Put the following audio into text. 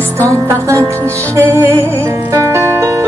Par un cliché.